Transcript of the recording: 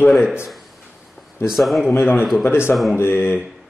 Toilettes. Des savons qu'on met dans les toilettes. Pas des savons, des.